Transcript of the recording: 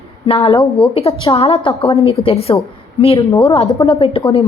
నాలో ఓపిక చాలా తక్కువని మీకు తెలుసు. మీరు నోరు అదుపులో పెట్టుకొని.